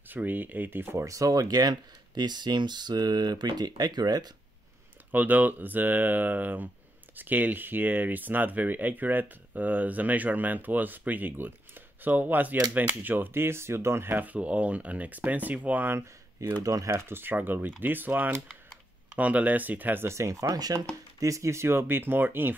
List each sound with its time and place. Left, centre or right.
0.1 s speech: right
0.9 s speech: right
3.5 s speech: right
5.1 s speech: right
14.1 s speech: right
16.6 s speech: right
17.0 s speech: right
20.1 s speech: right
21.2 s speech: right